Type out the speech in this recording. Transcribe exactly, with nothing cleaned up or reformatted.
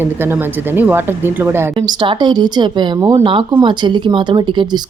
ఎందుకన్నా మంచిదని వాటర్ దీంట్లో కూడా యాడ్. మేము స్టార్ట్ అయ్యి రీచ్ అయిపోయాము. నాకు మా చెల్లికి మాత్రమే టికెట్ తీసుకు.